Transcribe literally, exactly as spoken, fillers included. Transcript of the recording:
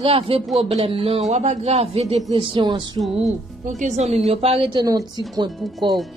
Agrave pwoblèm nan, w ap agrave depresyon an sou ou. Ok zanmi m yo, pa rete nan ti kwen pou kò w.